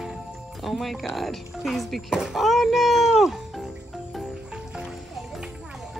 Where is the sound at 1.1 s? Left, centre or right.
Centre.